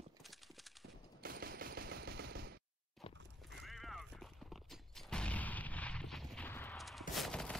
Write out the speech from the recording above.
Grenade out.